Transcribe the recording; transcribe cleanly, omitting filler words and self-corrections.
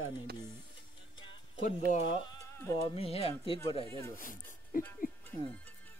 อันนี้ดี คนบ่มีแฮงติดบ่ได้เด้อรถนี่